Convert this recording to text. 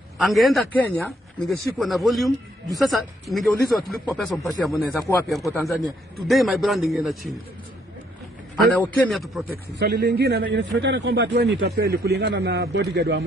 Angeenda Kenya, ningeshikwa na volume juu sasa ningeulizwa tulipo pesa umpatie Harmonize, ako wapi? Ako Tanzania. Today my brand ingeenda chini. And I came here to protect him. Swali lingine, inasemekana kwamba wewe ni tapeli kulingana na bodyguard wa.